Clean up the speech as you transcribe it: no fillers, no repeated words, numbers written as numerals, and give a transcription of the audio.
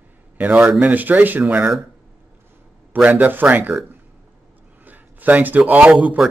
And our administration winner, Brenda Frankart. Thanks to all who